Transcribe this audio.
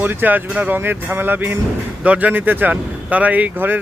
মরিচা আসবে না, রঙের ঝামেলাবিহীন দরজা নিতে চান, তারা এই ঘরের।